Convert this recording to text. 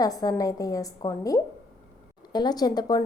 రసాన్ని అయితే వేసుకోండి. ఇలా చింతపండు.